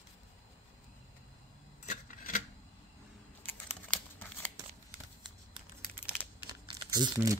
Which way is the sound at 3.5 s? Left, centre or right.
Centre.